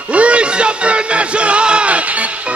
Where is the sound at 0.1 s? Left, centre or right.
Right.